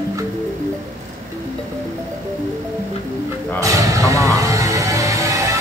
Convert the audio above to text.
Come on.